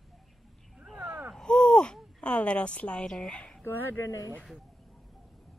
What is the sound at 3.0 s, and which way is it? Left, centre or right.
Speech, centre.